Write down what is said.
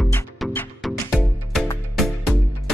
(no speech)